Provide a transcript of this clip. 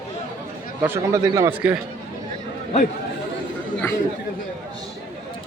দর্শক, আমরা দেখলাম আজকে।